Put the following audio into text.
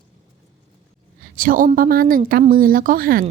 ชะอมประมาณ 1 กำมือแล้วก็หั่น